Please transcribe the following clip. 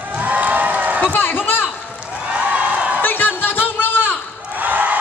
Có phải không ạ? Tinh thần giao thông đâu ạ?